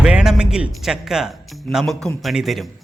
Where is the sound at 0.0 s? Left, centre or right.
Centre.